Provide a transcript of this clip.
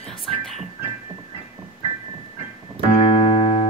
Goes like that.